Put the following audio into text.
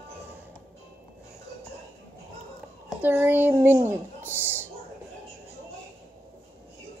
3 minutes.